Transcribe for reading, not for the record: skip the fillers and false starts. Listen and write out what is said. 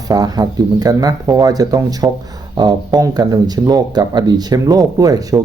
สาหัสอยู่เหมือนกันนะ เพราะว่าจะต้องชก ป้องกันตำแหน่งแชมป์โลกกับอดีตแชมป์โลกด้วยโช